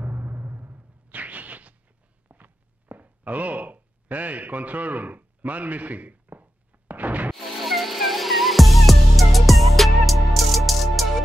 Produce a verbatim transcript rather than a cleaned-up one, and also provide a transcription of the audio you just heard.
Hello? Hey, control room. Man missing.